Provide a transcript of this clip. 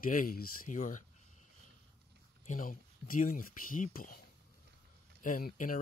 Days you're dealing with people and